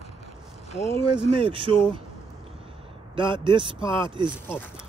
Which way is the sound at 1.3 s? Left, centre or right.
Centre.